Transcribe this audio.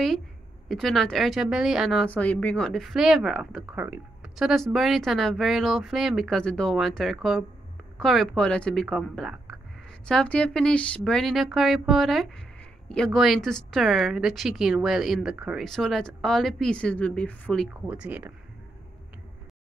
It will not hurt your belly, and also it bring out the flavor of the curry. So just burn it on a very low flame because you don't want your curry powder to become black. So after you finish burning your curry powder, you're going to stir the chicken well in the curry so that all the pieces will be fully coated.